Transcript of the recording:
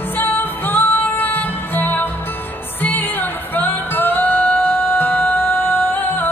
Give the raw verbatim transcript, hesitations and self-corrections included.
So far right now, see it on the front porch.